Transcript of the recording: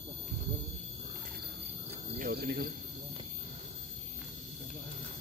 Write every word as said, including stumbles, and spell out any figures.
Ini sini.